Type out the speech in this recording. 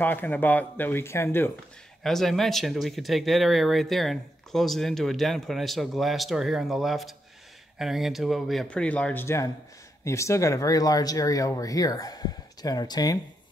Talking about that we can do. As I mentioned, we could take that area right there and close it into a den, put a nice little glass door here on the left, entering into what would be a pretty large den. And you've still got a very large area over here to entertain.